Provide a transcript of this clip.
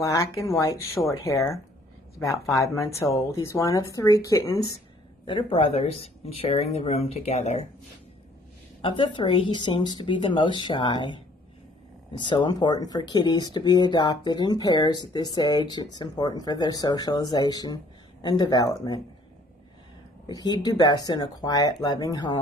Black and white Shorthair. He's about 5 months old. He's one of three kittens that are brothers and sharing the room together. Of the three, he seems to be the most shy. It's so important for kitties to be adopted in pairs at this age. It's important for their socialization and development. But he'd do best in a quiet, loving home.